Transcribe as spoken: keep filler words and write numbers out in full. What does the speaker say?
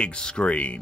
Screen.